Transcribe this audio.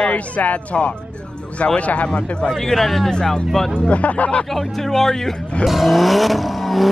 Very sad talk. Because I wish I had my pit bike. You can edit this out, but you're not going to, are you?